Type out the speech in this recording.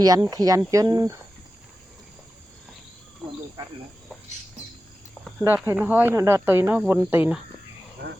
ยันขยันจน ดอดไข่น้อยเนาะดอดตุยเนาะวนตุยเนาะ.